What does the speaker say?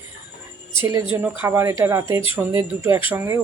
ছেলের জন্য খাবার এটা রাতের সন্ধ্যের দুটো একসঙ্গে।